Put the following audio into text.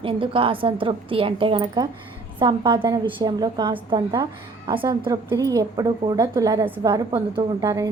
ఎందుకు అసంతృప్తి అంటే కనుక సంపాదన విషయంలో కాస్తంత అసంతృప్తిని ఎప్పుడు కూడా తులారాశి వారు పొందుతూ ఉంటారు.